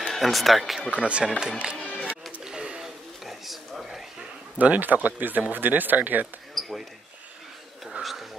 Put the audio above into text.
And it's dark, we cannot see anything. Guys, we are here. Don't need to talk like this, the movie didn't start yet. Waiting to watch the movie.